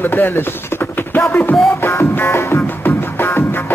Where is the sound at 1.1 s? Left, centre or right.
Left.